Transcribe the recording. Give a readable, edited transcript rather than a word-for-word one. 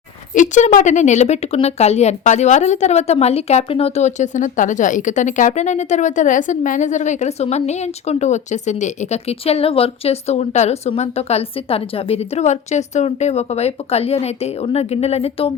ఇచ్చిన మాటని నిలబెట్టుకున్న కళ్యాణ్ 10 వారాల తర్వాత మళ్ళీ కెప్టెన్ అవుతూ వచ్చేసిన తనుజ. ఇక తను కెప్టెన్ అయిన తర్వాత రేషన్ మేనేజర్గా ఇక్కడ సుమన్ని ఎంచుకుంటూ వచ్చేసింది. ఇక కిచెన్లో వర్క్ చేస్తూ ఉంటారు సుమన్తో కలిసి తనుజ. వీరిద్దరు వర్క్ చేస్తూ ఉంటే ఒకవైపు కళ్యాణ్ అయితే ఉన్న గిన్నెలన్నీ తోముతూ.